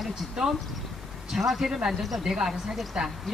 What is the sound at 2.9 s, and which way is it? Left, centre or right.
Speech, right.